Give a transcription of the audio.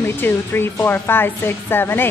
2, 3, 4, 5, 6, 7, 8.